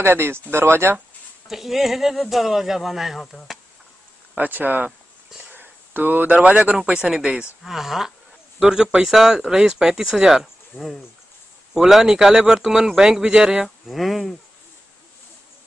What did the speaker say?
लगा दिस दरवाजा? तो ये है तो दरवाजा बनाए हो तो। अच्छा, तो दरवाजा करूँ पैसा नहीं देस? हाँ। तोर जो पैसा रहीस 35,000, ओला निकाले बर तुमन बैंक भी जा रहे?